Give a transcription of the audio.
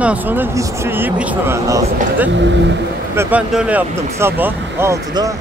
Ondan sonra hiçbir şey yiyip içmemen lazım dedi. Ve ben de öyle yaptım. Sabah 6'da.